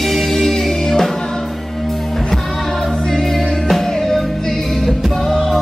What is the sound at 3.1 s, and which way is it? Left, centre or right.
Music, centre.